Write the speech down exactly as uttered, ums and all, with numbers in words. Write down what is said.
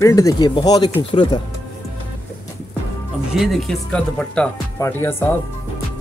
Print देखिए बहुत ही खूबसूरत है। अब ये देखिए इसका दुपट्टा पाटिया साहब।